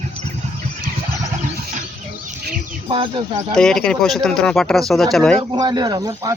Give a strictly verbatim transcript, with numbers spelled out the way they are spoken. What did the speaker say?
तर या ठिकाणी पाहू शकता मित्रांनो, पाटरा सौदा चालू आहे.